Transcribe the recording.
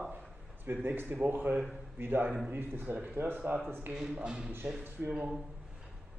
Es wird nächste Woche wieder einen Brief des Redakteursrates geben an die Geschäftsführung.